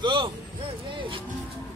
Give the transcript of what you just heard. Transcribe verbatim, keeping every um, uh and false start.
Go.